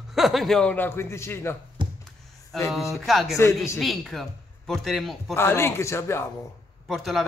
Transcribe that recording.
Ne ho una quindicina. Kagero, 16. Link. Porteremo. Ah, Link ce l'abbiamo. Porto la.